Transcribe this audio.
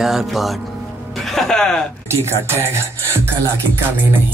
का टैग, कला की कमी नहीं।